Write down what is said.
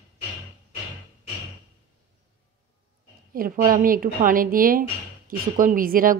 এরপর আমি একটু পানি দিয়ে কিছুক্ষণ ভিজিয়ে রাখবো।